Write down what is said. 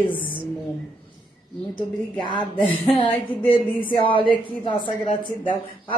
Mesmo. Muito obrigada. Ai, que delícia. Olha aqui, nossa gratidão.